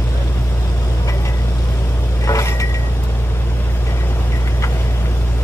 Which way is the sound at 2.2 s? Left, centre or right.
Left.